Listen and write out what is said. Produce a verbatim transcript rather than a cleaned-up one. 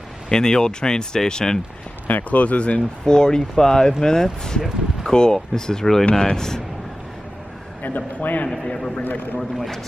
In the old train station, and it closes in forty-five minutes. Yep. Cool. This is really nice. And the plan, if they ever bring back the Northern Lights.